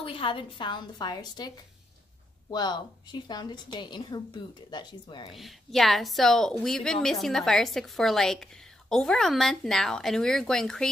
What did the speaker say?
We haven't found the Firestick. Well, she found it today in her boot that she's wearing. Yeah, so we've been missing the Firestick for like over a month now, and we were going crazy.